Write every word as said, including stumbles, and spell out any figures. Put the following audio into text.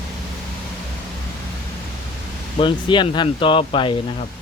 เบิงเซียนท่านต่อไปนะครับ